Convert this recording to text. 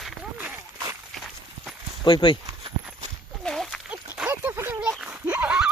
Poi, poi.